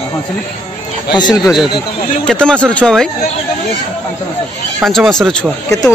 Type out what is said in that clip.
ହଂସିଲ ପ୍ରଜାତି। କେତେ ମାସର ଛୁଆ ଭାଇ? 5 ମାସର ଛୁଆ। କେତେ?